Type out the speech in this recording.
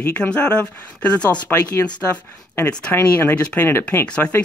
He comes out of, because it's all spiky and stuff, and it's tiny, and they just painted it pink. So I think